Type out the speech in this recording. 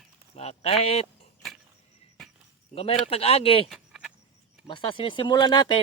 Kahit gamay ra tag-agi, basta sinisimulan natin.